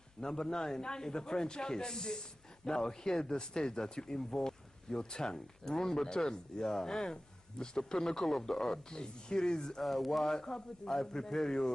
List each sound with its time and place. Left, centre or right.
0.2 s a man's voice: left
9.8 s a sound: centre
10.2 s a man's voice: left